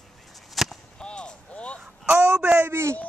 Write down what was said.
Oh, baby!